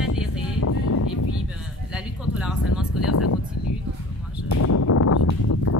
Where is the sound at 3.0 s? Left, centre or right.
Left.